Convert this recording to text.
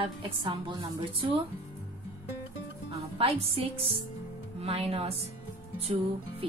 Example number 2, 5 6 minus 2.